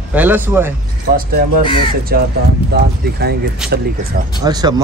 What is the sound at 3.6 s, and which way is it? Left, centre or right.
Speech, centre.